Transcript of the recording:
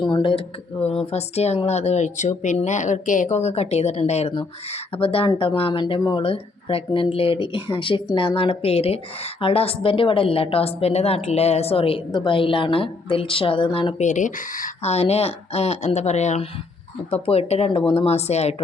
കൊണ്ട് ഫസ്റ്റ് ഞങ്ങളത് കഴിച്ചു. പിന്നെ ഒരു കേക്കൊക്കെ കട്ട് ചെയ്തിട്ടുണ്ടായിരുന്നു. അപ്പോൾ ഇതാണ് കേട്ടോ മാമന്റെ മോള്, പ്രഗ്നൻറ്റ് ലേഡി, ഷിഫ്ന എന്നാണ് പേര്. അവളുടെ ഹസ്ബൻഡ് ഇവിടെ ഇല്ല കേട്ടോ. ഹസ്ബൻഡ് നാട്ടിൽ, സോറി, ദുബായിലാണ്. ദിൽഷാദ് എന്നാണ് പേര്. അവന് എന്താ പറയുക, ഇപ്പോൾ പോയിട്ട് 2-3 മാസമേ ആയിട്ടുള്ളൂ.